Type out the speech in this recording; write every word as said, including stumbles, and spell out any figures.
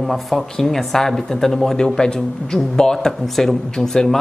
Uma foquinha, sabe? Tentando morder o pé de um, de um bota com um ser, de um ser humano.